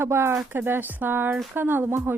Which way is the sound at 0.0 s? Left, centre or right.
Right.